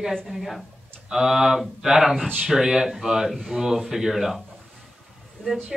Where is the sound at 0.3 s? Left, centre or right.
Centre.